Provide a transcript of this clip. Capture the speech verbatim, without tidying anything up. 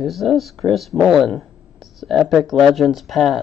Who's this? Chris Mullin. It's Epic Legends Patch.